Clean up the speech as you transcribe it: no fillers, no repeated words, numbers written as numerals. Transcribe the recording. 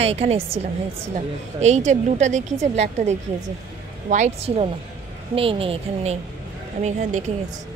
এখানে এসেছিলাম, হ্যাঁ এসেছিলাম। এইটা ব্লুটা দেখিয়েছে, ব্ল্যাকটা দেখিয়েছে, হোয়াইট ছিল না। নেই নেই, এখানে নেই, আমি এখানে দেখে গেছি।